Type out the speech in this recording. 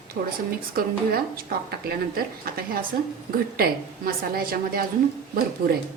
थोडंसं मिक्स करून घेऊया स्टॉक टाकल्यानंतर. आता हे असं घट्ट आहे, मसाला याच्यामध्ये अजून भरपूर आहे.